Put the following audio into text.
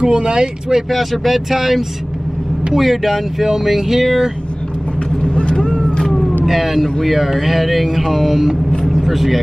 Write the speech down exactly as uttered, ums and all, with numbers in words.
School night, it's way past our bedtimes. We are done filming here. And we are heading home. First we gotta